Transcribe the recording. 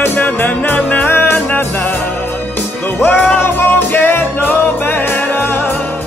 Na na na na na na. The world won't get no better.